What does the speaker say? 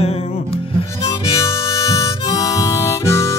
(no speech)